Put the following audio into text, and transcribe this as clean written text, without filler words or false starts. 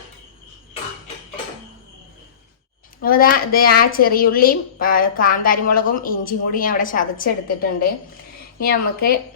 അപ്പോൾ ഇത് ആ ചെറിയുള്ളിയും കാന്താരിമുളകും ഇഞ്ചിയും കൂടി ഞാൻ അവിടെ ചതച്ചെടുത്തിട്ടുണ്ട്. ഇനി നമുക്ക്